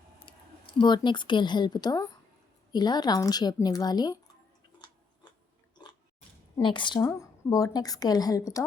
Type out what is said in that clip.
Boat neck scale హెల్ప్తో ఇలా round షేప్ని ఇవ్వాలి. Next boat neck scale హెల్ప్తో.